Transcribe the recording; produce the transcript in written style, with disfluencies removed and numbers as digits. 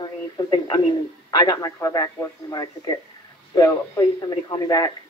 Something, I mean, I got my car back worse than when I took it. So please, somebody call me back.